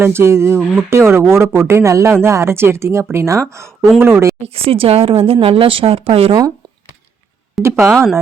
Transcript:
முட்டையோட ஓடை போட்டு நல்லா வந்து அரைச்சி எடுத்தீங்க அப்படின்னா உங்களுடைய மிக்சி ஜார் வந்து நல்லா ஷார்ப்பாயிரும். கண்டிப்பாக.